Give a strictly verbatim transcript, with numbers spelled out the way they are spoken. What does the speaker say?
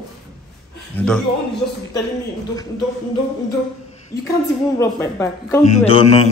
Ndo. Your own is just to be telling me ndo, ndo, ndo, ndo. You can't even rub my back. You can't do anything. Ndo, No.